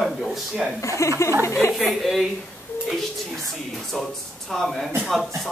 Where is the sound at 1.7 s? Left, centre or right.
Centre.